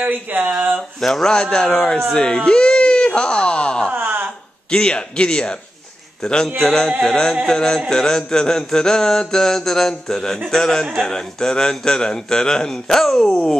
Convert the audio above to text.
We go. Now ride that horsey. Yeehaw! Giddy up, giddy up. Dun dun dun dun dun dun dun dun dun dun dun dun dun dun dun dun. Oh!